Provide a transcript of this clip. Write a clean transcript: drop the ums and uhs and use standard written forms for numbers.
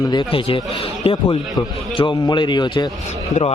દેખાય છે તે ફૂલ જોવા મળી રહ્યો છે મિત્રો.